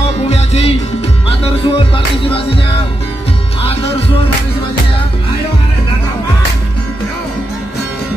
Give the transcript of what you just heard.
Bumiaji, matur suwun partisipasinya. Matur suwun partisipasinya. Ayo arek dadapan. Yo.